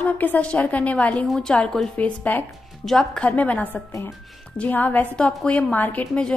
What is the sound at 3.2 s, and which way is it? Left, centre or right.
A woman's voice, left.